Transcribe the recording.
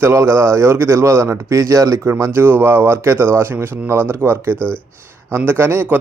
తెలియాలి కదా, ఎవరికి తెలియదు అన్నట్టు. పీజీఆర్ లిక్విడ్ మంచిగా వర్క్ అవుతుంది, వాషింగ్ మిషన్ ఉన్న వాళ్ళందరికీ వర్క్ అవుతుంది. అందుకని.